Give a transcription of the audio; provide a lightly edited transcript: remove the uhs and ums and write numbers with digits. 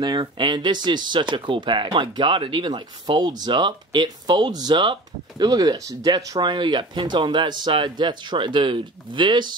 There. And this is such a cool pack. Oh my god, it even like folds up. It folds up. Dude, look at this. Death Triangle, you got Penta on that side. Death Triangle. Dude, this